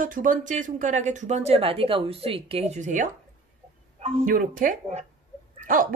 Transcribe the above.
두 번째 손가락에 두 번째 마디가 올 수 있게 해주세요. 요렇게.